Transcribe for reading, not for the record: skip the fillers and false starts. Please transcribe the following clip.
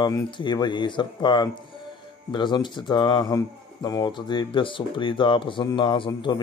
ಚೈವ ಯೇ ಸರ್ಪಾ ಬಿಲಸಂಸ್ಥಿತಾಃ ನಮೋ ತದೇಭ್ಯಃ ಸುಪ್ರೀತಾ ಪ್ರಸನ್ನಾ ಸಂತು.